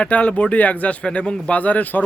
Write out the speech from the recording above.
Metal body exhaust fan এবং বাজারে।